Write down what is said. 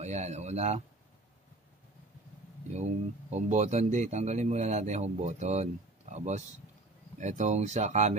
Ayan, una, yung home button di, tanggalin muna natin yung home button. Tapos, itong sa camera.